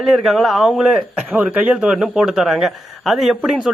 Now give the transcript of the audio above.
இருக்காங்களா அவங்களே ஒரு கையெழுத்து மட்டும் போட்டு தராங்க. அது எப்படின்னு சொல்லி.